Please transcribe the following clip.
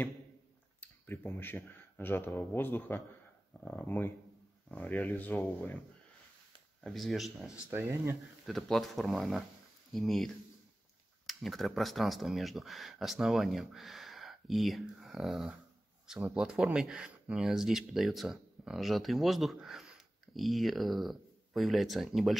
При помощи сжатого воздуха мы реализовываем обезвешенное состояние. Вот эта платформа, она имеет некоторое пространство между основанием и самой платформой. Здесь подается сжатый воздух и появляется небольшая.